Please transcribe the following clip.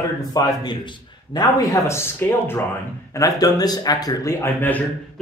105 meters. Now we have a scale drawing, and I've done this accurately. I measured.